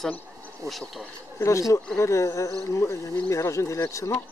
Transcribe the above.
وشكرا. شنو غير يعني المهرجان ديال هذه السنة؟